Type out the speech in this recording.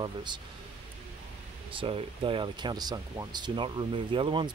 Drivers. So they are the countersunk ones. Do not remove the other ones.